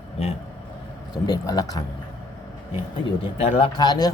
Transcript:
เนี่ย สมเด็จวัดระฆัง เนี่ยก็อยู่ที่แต่ราคาเนื้อ